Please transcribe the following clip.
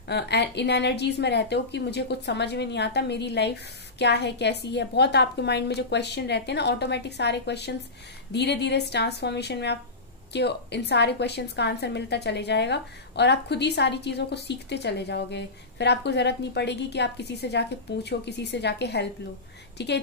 इन energies में रहते हो कि मुझे कुछ समझ में नहीं आता, मेरी लाइफ क्या है, कैसी है। बहुत आपके माइंड में जो क्वेश्चन रहते हैं ना, ऑटोमेटिक सारे क्वेश्चंस धीरे धीरे इस ट्रांसफॉर्मेशन में आपके इन सारे क्वेश्चंस का आंसर मिलता चले जाएगा और आप खुद ही सारी चीजों को सीखते चले जाओगे। फिर आपको जरूरत नहीं पड़ेगी कि आप किसी से जाके पूछो, किसी से जाके हेल्प लो, ठीक है।